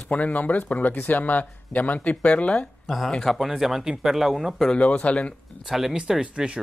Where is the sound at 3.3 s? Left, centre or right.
Centre.